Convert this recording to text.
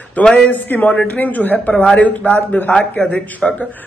तो वहीं इसकी मॉनिटरिंग जो है प्रभारी उत्पाद विभाग के अधीक्षक